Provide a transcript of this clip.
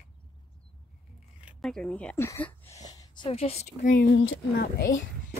My grooming kit. So I've just groomed Murray.